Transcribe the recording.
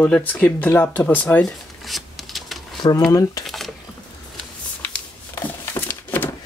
Let's keep the laptop aside for a moment.